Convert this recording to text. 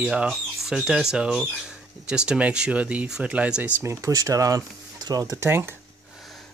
filter, so just to make sure the fertilizer is being pushed around throughout the tank.